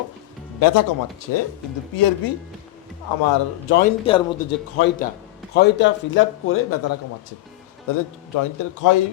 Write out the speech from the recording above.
ব্যথা কমাচ্ছে, কিন্তু পিআরপি আমার জয়েন্টের মধ্যে যে ক্ষয়টা ফিল আপ করে ব্যথাটা কমাচ্ছে। তাহলে জয়েন্টের ক্ষয়।